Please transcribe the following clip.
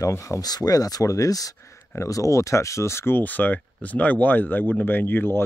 I swear that's what it is. And it was all attached to the school, so there's no way that they wouldn't have been utilised.